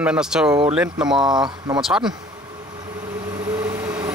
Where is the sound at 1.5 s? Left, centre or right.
Centre.